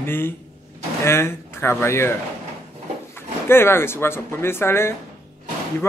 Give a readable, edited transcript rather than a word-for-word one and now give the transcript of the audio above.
Un travailleur. Quand il va recevoir son premier salaire, il va